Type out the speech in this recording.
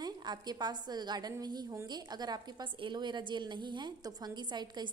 आपके पास गार्डन में ही होंगे। अगर आपके पास aloe vera gel नहीं है तो फंगीसाइड का।